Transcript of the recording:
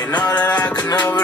You know that I can never.